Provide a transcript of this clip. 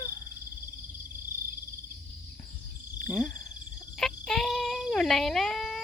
เอ๊ะอยู่ไหนนะ